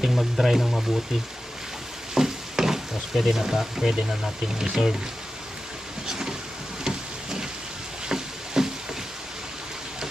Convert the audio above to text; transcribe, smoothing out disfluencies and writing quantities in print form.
Mag-dry ng mabuti. Tapos pwede na natin i-serve.